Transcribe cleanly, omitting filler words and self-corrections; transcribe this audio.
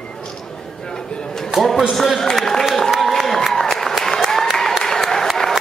Corpus Christi, finish right here.